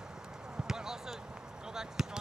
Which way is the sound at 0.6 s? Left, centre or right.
Centre.